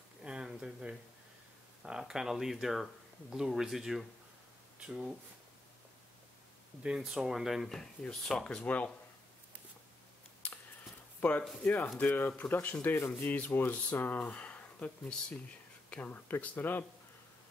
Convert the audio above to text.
And they kind of leave their glue residue to the insole, and then you sock as well. But yeah, the production date on these was, let me see if the camera picks that up.